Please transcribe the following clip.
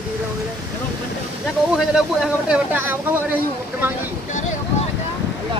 Nyang kau hanya dah buat yang kau betul, betul, kau ada you kemanggi.